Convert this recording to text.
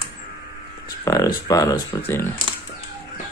Separuh-separuh seperti ini.